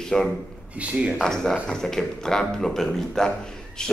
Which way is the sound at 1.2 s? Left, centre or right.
Centre.